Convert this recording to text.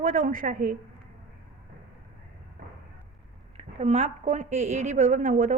अंश आहे. तर माप कोन AED बरोबर 90.